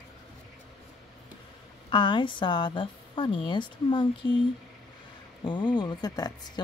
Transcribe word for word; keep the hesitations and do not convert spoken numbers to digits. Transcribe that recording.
I saw the funniest monkey. Ooh, look at that.